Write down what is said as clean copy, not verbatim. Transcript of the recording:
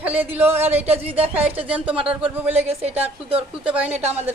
ফেলে দিল। আর এটা যদি দেখায়, এটা জ্যান্ত মার্ডার করবো বলে গেছে, এটা খুলতে পারিনি, এটা আমাদের।